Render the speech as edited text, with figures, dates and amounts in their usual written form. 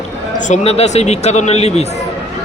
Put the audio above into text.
সোমনাথ দাস সেই বিখ্যাত নাল্লি বিচ।